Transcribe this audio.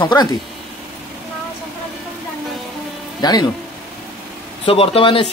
ସଂକ୍ରାନ୍ତି ଜାଣିନୁ? ସୋ ବର୍ତ୍ତମାନ।